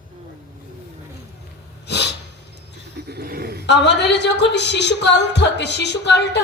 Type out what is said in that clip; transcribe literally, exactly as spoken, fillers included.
আমাদের যখন শিশুকাল থাকে, শিশুকালটা।